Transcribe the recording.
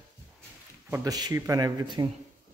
for the sheep and everything.